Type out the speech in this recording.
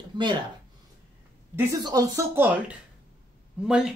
Mirror. This is also called multi.